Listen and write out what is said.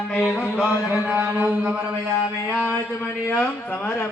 शुद्धोदकस्नानं समर्पयामि। आचमनीयं।